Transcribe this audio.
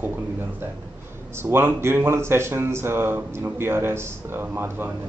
Co-convener of that. So during one of the sessions, PRS Madhavan.